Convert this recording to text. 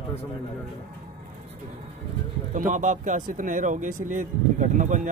पैसा मिल जाएगा उसके लिए। तो माँ बाप के आश्रित नहीं रहोगे, इसीलिए घटना को अंजाम।